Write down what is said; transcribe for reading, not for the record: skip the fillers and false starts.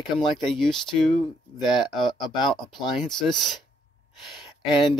Them like they used to, that about appliances. And